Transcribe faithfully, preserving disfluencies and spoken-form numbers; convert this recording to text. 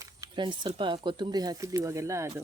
Friends, ಸ್ವಲ್ಪ ಕೊತ್ತಂಬರಿ ಹಾಕಿದ್ದು ಇವಾಗೆಲ್ಲ ಅದು.